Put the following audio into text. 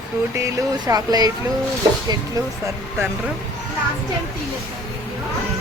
ఫ్రూటీలు, చాక్లెట్లు, బిస్కెట్లు సర్దుతాండ్రు.